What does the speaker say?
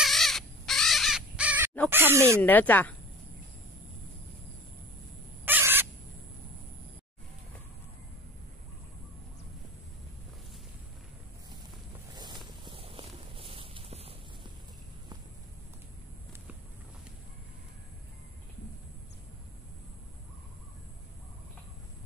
นกขมิ้นเด้อจ้ะ